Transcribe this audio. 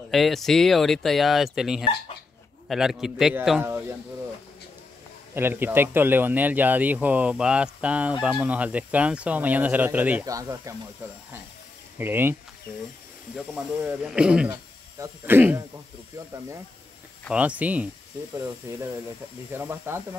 Sí, ahorita ya el arquitecto. Leonel ya dijo, basta, vámonos al descanso, mañana será otro día. Descanso, es que mucho, Sí. Sí. Yo como anduve viendo otras casas que están en construcción también. Ah, sí. Sí, pero sí, le hicieron bastante, ¿no?